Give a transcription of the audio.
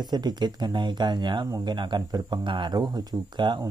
Sedikit kenaikannya mungkin akan berpengaruh juga.